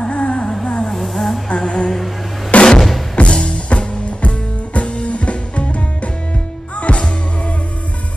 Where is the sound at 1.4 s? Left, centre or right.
Left.